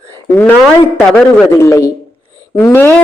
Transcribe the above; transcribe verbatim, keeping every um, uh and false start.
நாள் தவறுவதில்லை. நேரம்.